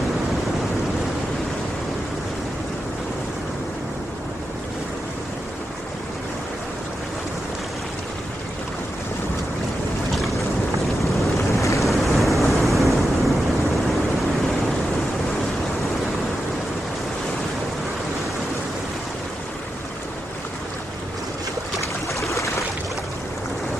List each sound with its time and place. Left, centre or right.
11.5 s boat: left
11.8 s waves: centre